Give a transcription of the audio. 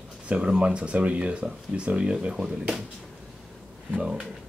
Several months or several years. Several years we hold the lesion. Now,